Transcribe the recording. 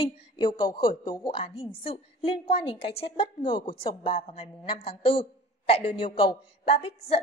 Yêu cầu khởi tố vụ án hình sự liên quan đến cái chết bất ngờ của chồng bà vào ngày 5 tháng 4. Tại đơn yêu cầu, bà Bích dẫn.